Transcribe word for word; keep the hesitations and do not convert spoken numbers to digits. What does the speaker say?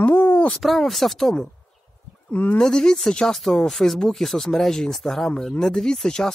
Тому справа вся в тому. Не дивіться часто в Фейсбуці, соцмережі, інстаграми, не дивіться часто.